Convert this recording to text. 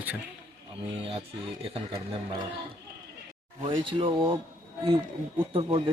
আমি আছি এখানকার মেম্বার আর কি। হয়েছিল ও উত্তরপ্রদেশ।